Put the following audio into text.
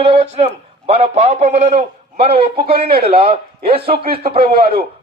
వచనం, మన పాపములను మనం ఒప్పుకొని యెడల యేసుక్రీస్తు ప్రభువారు.